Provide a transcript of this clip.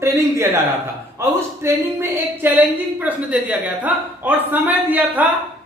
Training दिया जा रहा था और उस ट्रेनिंग में एक चैलेंजिंग प्रश्न दे दिया गया था और समय दिया था।